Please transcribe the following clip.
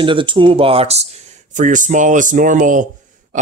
To the toolbox for your smallest normal